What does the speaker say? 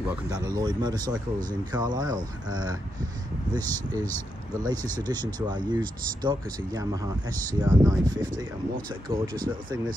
Welcome down to Lloyd Motorcycles in Carlisle. This is the latest addition to our used stock. It's a Yamaha SCR 950, and what a gorgeous little thing this